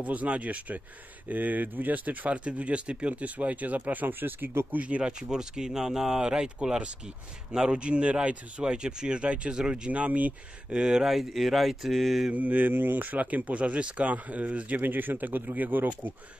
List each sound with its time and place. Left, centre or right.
0.0 s speech: right
4.7 s speech: right
7.9 s speech: right
10.7 s speech: centre
12.3 s speech: right
14.8 s speech: right